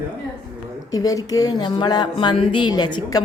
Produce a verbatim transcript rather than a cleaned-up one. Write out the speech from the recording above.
ഇവർക്ക് നമ്മളെ മന്തിയില്ല, ചിക്കൻ.